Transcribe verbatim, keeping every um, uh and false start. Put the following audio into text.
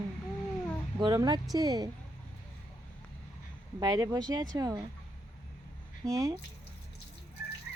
গরম লাগছে? বাইরে বসে আছো? হ্যাঁ।